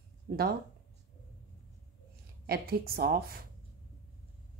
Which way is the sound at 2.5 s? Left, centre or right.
Right.